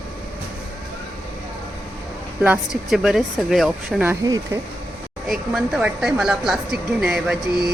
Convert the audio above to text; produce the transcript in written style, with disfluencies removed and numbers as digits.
प्लास्टिकचे बरेच सगळे ऑप्शन आहे इथे. एक मंथ वाटतंय मला प्लास्टिक घेण्याऐवजी.